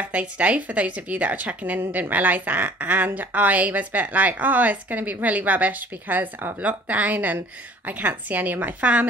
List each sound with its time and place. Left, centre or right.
0.0 s a woman's voice: centre